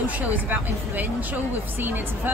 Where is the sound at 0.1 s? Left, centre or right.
Right.